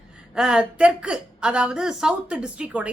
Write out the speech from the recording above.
தெற்கு, அதாவது சவுத் டிஸ்ட்ரிக்டோடைய